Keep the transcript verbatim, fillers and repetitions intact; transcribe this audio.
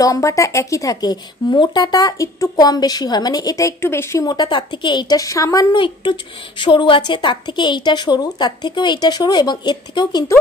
লম্বাটা একই থাকে, মোটাটা একটু কম বেশি হয়, মানে এটা একটু বেশি মোটা, তার থেকে এইটা সামান্য একটু সরু আছে, তার থেকে এইটা সরু, তার থেকেও এইটা সরু, এবং এর থেকেও কিন্তু।